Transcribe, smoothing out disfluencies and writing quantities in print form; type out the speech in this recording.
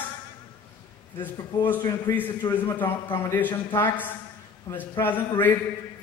It is proposed to increase the tourism accommodation tax from its present rate